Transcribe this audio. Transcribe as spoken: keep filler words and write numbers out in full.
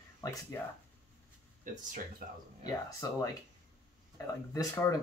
Like, yeah. It's straight a thousand. Yeah. Yeah, so like, like this card and